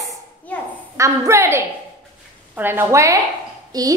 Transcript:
Yes. I'm ready. Alright, now where is